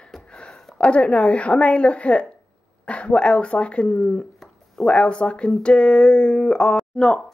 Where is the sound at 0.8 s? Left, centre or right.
Left.